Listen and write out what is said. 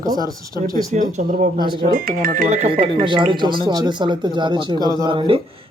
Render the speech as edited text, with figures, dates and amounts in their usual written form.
ఒకసారి సిస్టమ్ చేసింది. చంద్రబాబు నాయుడు గారు కీలక ప్రకటన జారీ చేస్తూ ఆదేశాలు అయితే జారీ చేయబోతున్నారండి.